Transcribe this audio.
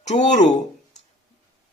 ಚೂರು.